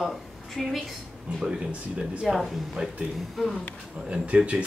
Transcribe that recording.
3 weeks. But you can see that this part has been biting. And tail chasing.